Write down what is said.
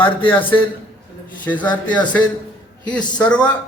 भारती असेल, शेजारती असेल, ही सर्व.